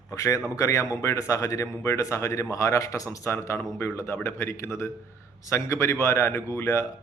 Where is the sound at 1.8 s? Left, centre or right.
Left.